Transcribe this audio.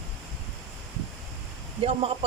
Hindi ako makapag